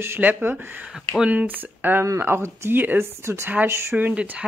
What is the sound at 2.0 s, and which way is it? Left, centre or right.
Speech, right.